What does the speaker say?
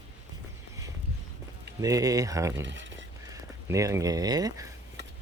내항에.